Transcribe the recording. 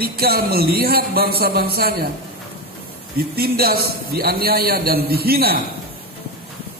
Ketika melihat bangsa-bangsanya ditindas, dianiaya, dan dihina.